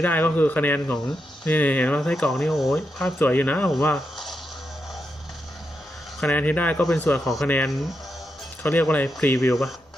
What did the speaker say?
ได้ก็คือคะแนนของนี่เห็นว่าไส้กรอกนี่โอ้ยภาพสวยอยู่นะผมว่า คะแนนที่ได้ก็เป็นส่วนของคะแนน เขาเรียกว่าอะไร preview ปะ